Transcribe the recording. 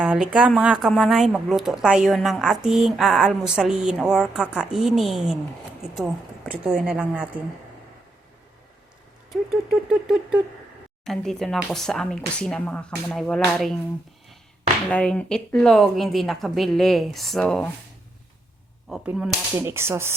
Halika mga kamanay, magluto tayo ng ating aalmusalin or kakainin. Ito, prituin na lang natin. Tut, tut, tut, tut, tut, tut. Andito na ako sa aming kusina, mga kamanay. Wala ring itlog, hindi nakabili. So, open mo natin exhaust.